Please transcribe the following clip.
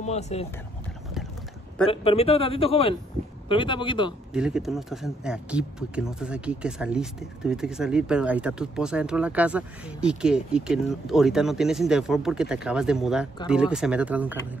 Vamos a hacer? Permítame tantito, joven. Permítame un poquito. Dile que tú no estás aquí, pues que no estás aquí, que saliste, tuviste que salir, pero ahí está tu esposa dentro de la casa y que ahorita no tienes interfón porque te acabas de mudar. Carro. Dile que se meta atrás de un carro.